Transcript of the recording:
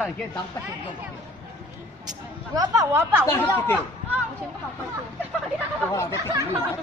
我要抱，我要抱，我要抱。我先抱。